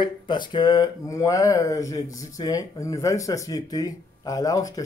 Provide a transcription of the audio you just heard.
Parce que moi, j'ai dit, tiens, une nouvelle société, à l'âge que